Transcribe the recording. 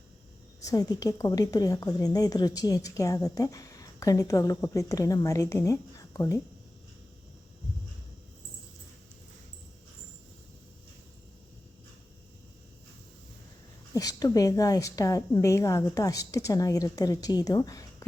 So ಇದಕ್ಕೆ ಕೊಬ್ಬರಿ ತುರಿ ಹಾಕೋದ್ರಿಂದ ಇದು ರುಚಿ ಹೆಚ್ಚಿಗೆ ಆಗುತ್ತೆ. ಖಂಡಿತವಾಗ್ಲೂ ಕೊಬ್ಬರಿ ತುರಿನ ಮರಿದೇನೆ ಹಾಕ್ಕೊಳ್ಳಿ. ಎಷ್ಟು ಬೇಗ ಆಗುತ್ತೋ ಅಷ್ಟು ಚೆನ್ನಾಗಿರುತ್ತೆ ರುಚಿ ಇದು.